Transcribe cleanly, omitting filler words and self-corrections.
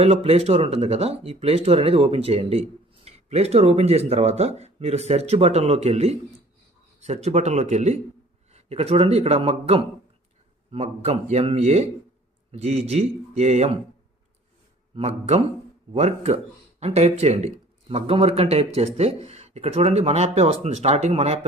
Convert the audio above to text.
మొబైల్లో play store ఉంటుంది కదా, ఈ ప్లే స్టోర్ అనేది ఓపెన్ చేయండి. Play store open చేసిన తర్వాత మీరు సెర్చ్ బటన్లోకి వెళ్ళి ఇక్కడ చూడండి, ఇక్కడ మగ్గం MAGGAM మగ్గం వర్క్ అని టైప్ చేయండి. మగ్గం వర్క్ అని టైప్ చేస్తే ఇక్కడ చూడండి మన యాపే వస్తుంది. స్టార్టింగ్ మన యాపే.